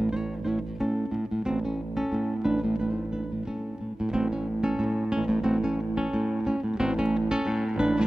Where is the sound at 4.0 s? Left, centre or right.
Centre.